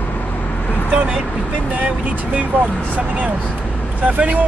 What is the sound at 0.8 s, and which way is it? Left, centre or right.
Speech, right.